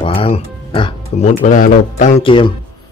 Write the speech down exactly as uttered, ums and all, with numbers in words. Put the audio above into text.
วางอ่ะสมมุติเวลาเราตั้งเกม